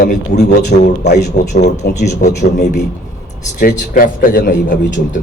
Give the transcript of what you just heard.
আগামী 20 বছর, 22 বছর, 25 বছর মেবি স্ট্রেচ ক্রাফটটা যেন এইভাবেই চলতে।